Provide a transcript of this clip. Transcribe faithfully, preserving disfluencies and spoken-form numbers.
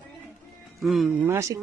Hmm, mga.